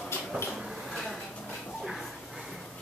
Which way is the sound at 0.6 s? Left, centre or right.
Centre.